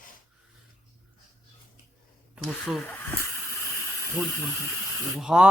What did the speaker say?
Du musst so rund machen. Oha.